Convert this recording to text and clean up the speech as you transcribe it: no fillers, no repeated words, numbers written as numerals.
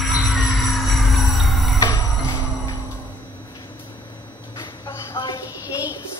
Ugh, I hate